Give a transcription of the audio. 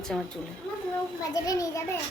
আমার চুলে। বাজারে নিয়ে যাবে।